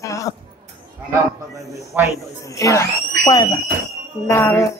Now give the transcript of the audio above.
Quay bah. Nar.